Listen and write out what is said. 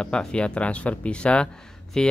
Pak, via transfer bisa, via